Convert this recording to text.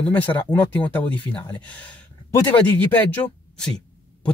Me sarà un ottimo ottavo di finale. Poteva dirgli peggio? Sì.